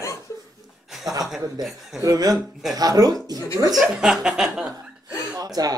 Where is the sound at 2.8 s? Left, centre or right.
Right.